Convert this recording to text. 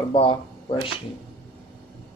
24.